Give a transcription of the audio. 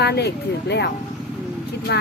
ว่าเลขถูกแล้ว คิดว่า